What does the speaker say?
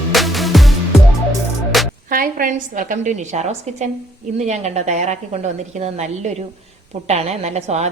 Hi friends, welcome to Nisha Rose Kitchen. ഇന്ന് ഞാൻ കണ്ടോ തയ്യാറാക്കി കൊണ്ടുവന്നിരിക്കുന്നത് നല്ലൊരു പുട്ടാണ്. നല്ല.